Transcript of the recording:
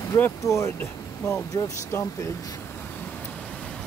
Driftwood, well, drift stumpage.